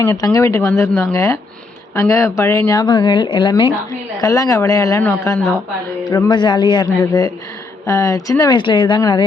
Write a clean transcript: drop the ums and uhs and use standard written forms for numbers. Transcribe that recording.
எங்கள் தங்க வீட்டுக்கு வந்திருந்தோங்க. அங்கே பழைய ஞாபகங்கள் எல்லாமே கல்லாங்கா விளையாடலான்னு உக்காந்தோம். ரொம்ப ஜாலியாக இருந்தது. சின்ன வயசில் தாங்க நிறைய.